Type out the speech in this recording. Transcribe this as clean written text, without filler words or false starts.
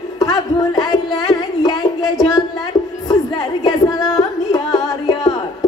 Qabul aylang yangajonlar, sizlarga salom yor yor.